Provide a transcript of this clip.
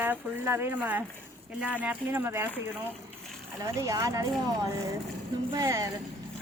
ஃபுல்லாகவே நம்ம எல்லா நேரத்துலையும் நம்ம வேலை செய்யணும். அதில் வந்து யாருனாலையும் அது ரொம்ப.